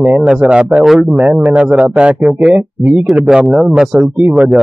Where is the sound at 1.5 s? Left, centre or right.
Centre.